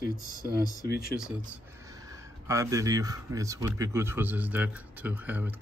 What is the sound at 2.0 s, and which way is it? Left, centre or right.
Speech, centre.